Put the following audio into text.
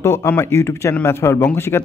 তো আমার YouTube channel math for বঙ্গশিখা।